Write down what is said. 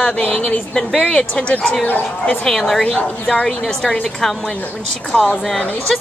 Loving, and he's been very attentive to his handler. He's already, starting to come when she calls him, and he's just